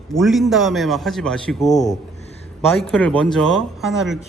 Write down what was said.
올린 다음에 막 하지 마시고 마이크를 먼저 하나를.